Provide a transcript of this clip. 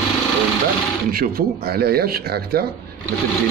ومن بعد نشوفوا علاش هكذا ما.